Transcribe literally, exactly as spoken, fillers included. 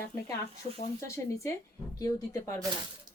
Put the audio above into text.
আপনাকে আটশো পঞ্চাশের নিচে কেউ দিতে পারবে না।